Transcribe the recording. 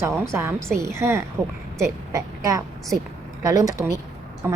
2 3 4 5 6 7 8 9 10เราเริ่มจากตรงนี้เอามา